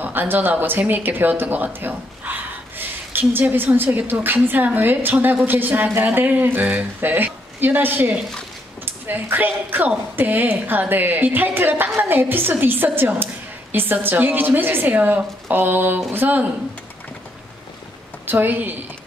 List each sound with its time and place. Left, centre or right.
0.0 s a woman's voice: right
7.0 s a woman's voice: right
18.2 s a woman's voice: right